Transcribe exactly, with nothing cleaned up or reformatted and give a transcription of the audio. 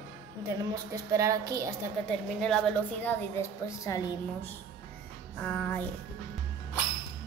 Tenemos que esperar aquí hasta que termine la velocidad y después salimos. Ay.